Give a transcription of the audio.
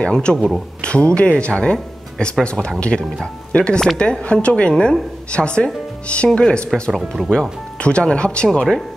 양쪽으로 두 개의 잔에 에스프레소가 담기게 됩니다. 이렇게 됐을 때 한쪽에 있는 샷을 싱글 에스프레소라고 부르고요. 두 잔을 합친 거를